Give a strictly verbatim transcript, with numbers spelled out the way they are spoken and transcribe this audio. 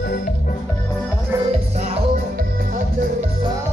Aterrizado, aterrizado.